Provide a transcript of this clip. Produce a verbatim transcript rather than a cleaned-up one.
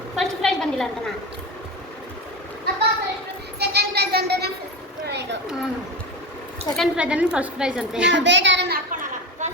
First prize ಬಂದಿಲ್ಲ ಅಂತನಾ? ಅಪ್ಪ, ಸೆಕೆಂಡ್ ಪ್ರೈಸ್ ಅಂದ್ರೆ ಫಸ್ಟ್ ಪ್ರೈಸ್. ಹ್ಞೂ, ಸೆಕೆಂಡ್ ಪ್ರೈಸ್ ಅಂದ್ರೆ ಫಸ್ಟ್ ಪ್ರೈಸ್ ಅಂತೆ. ನಾವು ಬೇಜಾರು ಮಾಡ್ಕೊಳಲ್ಲ.